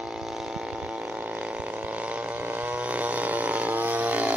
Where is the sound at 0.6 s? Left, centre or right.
Centre.